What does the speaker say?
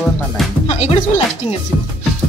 ନା ନାହିଁ? ହଁ, ଏଗୁଡ଼ା ସବୁ ଲାଷ୍ଟିଂ ଆସିବ।